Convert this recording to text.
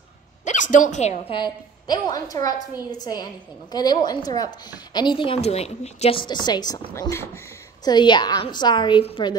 They just don't care, okay? They will interrupt me to say anything, okay? They will interrupt anything I'm doing just to say something. So yeah, I'm sorry for the